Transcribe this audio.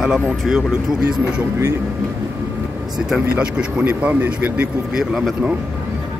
À l'aventure, le tourisme aujourd'hui. C'est un village que je connais pas, mais je vais le découvrir là maintenant.